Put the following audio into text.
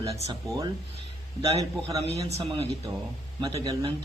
Sapol. Dahil po karamihan sa mga ito, matagal nang